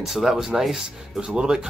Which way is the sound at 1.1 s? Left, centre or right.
Right.